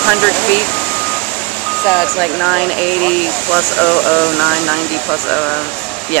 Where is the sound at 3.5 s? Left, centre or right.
Left.